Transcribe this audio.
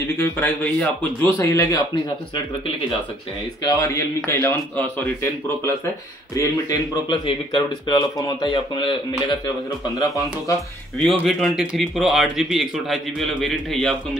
GB का भी price वही है, आपको जो सही लगे अपने हिसाब से सेलेक्ट करके लेके जा सकते हैं। इसके अलावा Realme का 10 Pro Plus है, Realme 10 Pro Plus, ये भी कर्व डिस्प्ले वाला फोन होता है, ये आपको मिलेगा सिर्फ और सिर्फ 15,500 का। Vivo V23 Pro 8 GB 128 GB वाला वेरिएंट है, ये आपको मिल